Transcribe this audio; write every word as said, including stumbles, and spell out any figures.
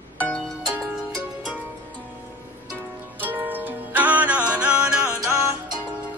No, no, no, no, no.